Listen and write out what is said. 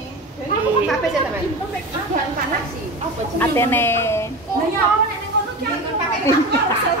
Apa sih teman? Panas sih. Atene. Lah ya apa nek ning kono ki.